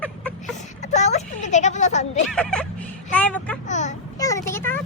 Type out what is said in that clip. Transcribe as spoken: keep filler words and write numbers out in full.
더 하고 싶은데 배가 불러서 안 돼. 나 해볼까? 어. 야, 근데 되게 따.